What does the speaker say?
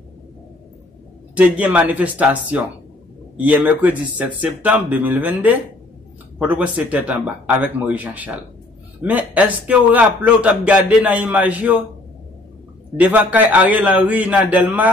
Te gen manifestasyon yè mèkredi 7 septanm 2022, Pòtoprens se tèt anba avèk Moïse Jean Charles. Men èske w raple w t ap gade nan imaj yo devan kay Ariel Henry nan Dèlma?